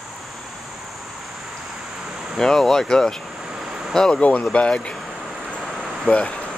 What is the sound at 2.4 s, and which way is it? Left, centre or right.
Speech, centre.